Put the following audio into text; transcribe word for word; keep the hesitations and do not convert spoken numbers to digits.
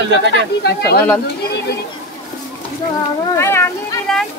Sợ nó lẫn. Hai hàng đi đi lên.